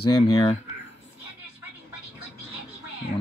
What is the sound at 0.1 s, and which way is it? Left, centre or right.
Speech, left.